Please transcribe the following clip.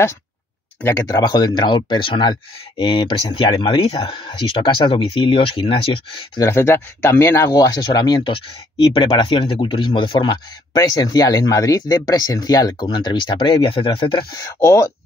Ya que trabajo de entrenador personal presencial en Madrid, asisto a casas, domicilios, gimnasios, etcétera, etcétera. También hago asesoramientos y preparaciones de culturismo de forma presencial en Madrid, de presencial, con una entrevista previa, etcétera, etcétera, o